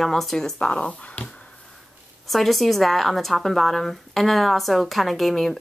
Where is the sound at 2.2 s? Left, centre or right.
Centre.